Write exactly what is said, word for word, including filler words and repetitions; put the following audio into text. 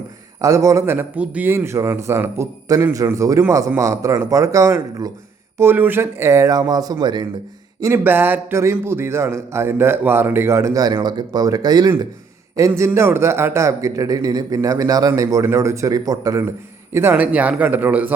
അതുപോലെ തന്നെ പുതിയ ഇൻഷുറൻസാണ്, പുത്തൻ ഇൻഷുറൻസ്. ഒരു മാസം മാത്രമാണ് പഴക്കാനായിട്ടുള്ളൂ. പൊല്യൂഷൻ ഏഴാം മാസം വരെയുണ്ട്. ഇനി ബാറ്ററിയും പുതിയതാണ്. അതിന്റെ വാറണ്ടി കാർഡും കാര്യങ്ങളൊക്കെ ഇപ്പോൾ അവരുടെ കയ്യിലുണ്ട്. എഞ്ചിന്റെ അവിടുത്തെ ആ ടാപ്പ് കിറ്റഡിന് പിന്നെ പിന്നെ ആ റണ്ണിങ് ബോർഡിന്റെ അവിടെ ഒരു ചെറിയ പൊട്ടലുണ്ട്. ഇതാണ് ഞാൻ കണ്ടിട്ടുള്ളത്.